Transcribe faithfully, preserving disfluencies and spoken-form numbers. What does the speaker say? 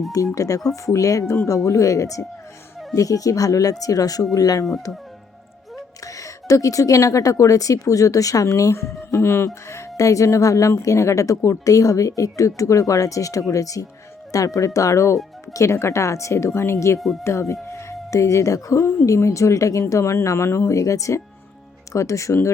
ডিমটা দেখো ফুলে একদম ডবল হয়ে গেছে, দেখে কি ভালো লাগছে, রসগোল্লার মতো। তো কিছু কেনাকাটা করেছি, পুজো তো সামনে, তাই জন্য ভাবলাম কেনাকাটা তো করতেই হবে, একটু একটু করে করার চেষ্টা করেছি। তারপরে তো আরও কেনাকাটা আছে, দোকানে গিয়ে করতে হবে। তো এই যে দেখো ডিমের ঝোলটা কিন্তু আমার নামানো হয়ে গেছে, কত সুন্দর।